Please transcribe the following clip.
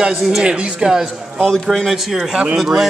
Guys in here, these guys, all the Grey Knights here, half of the